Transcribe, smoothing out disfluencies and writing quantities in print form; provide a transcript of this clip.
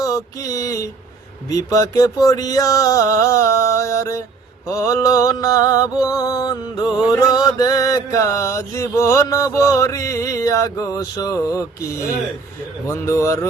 সখী বিপাকে পড়িয়া, আরে হলো না বন্ধুর দেখা জীবন বরিয়া গো সখী, বন্ধু আর।